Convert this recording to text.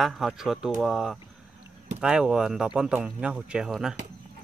Họ chùa tua cái của đó bọn tổng nhau hỗ trợ họ nè.